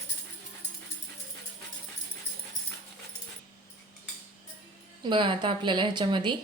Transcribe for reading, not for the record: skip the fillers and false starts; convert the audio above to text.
बघा आता आपल्याला ह्याच्यामध्ये.